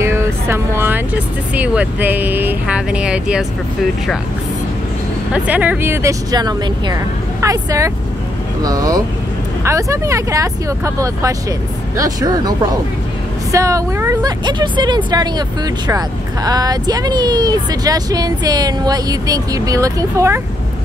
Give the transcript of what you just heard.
Someone just to see what they have any ideas for food trucks. Let's interview this gentleman here. Hi, sir. Hello. I was hoping I could ask you a couple of questions. Yeah, sure, no problem. So we were interested in starting a food truck. Do you have any suggestions in what you think you'd be looking for?